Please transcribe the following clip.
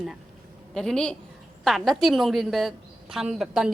แต่ทีนี้ตัดแล้วจิ้มลงดินไปทำแบบตอน